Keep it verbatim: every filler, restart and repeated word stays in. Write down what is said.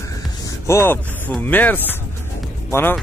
Xo'p, Mers mana.